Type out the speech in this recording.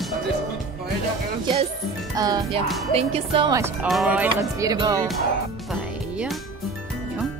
Yes. Yeah. Thank you so much. Oh, it looks beautiful. Paella.